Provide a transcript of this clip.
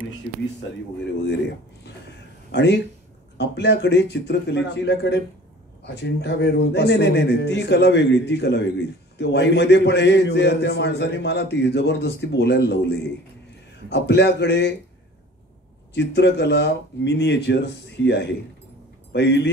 1920 साली वगैरे वगैरे. आणि आपल्याकडे चित्रकलेची आपल्याकडे अजिंठा वेरूळ नाही नाही नाही नाही, ती कला वेगळी, ती कला वेगळी. ते वाईमध्ये पण हे त्या माणसाने मला ती जबरदस्ती बोलायला लावले. हे आपल्याकडे चित्रकला मिनिएचर्स ही आहे पहिली.